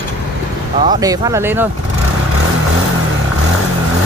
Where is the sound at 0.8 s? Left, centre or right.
Centre.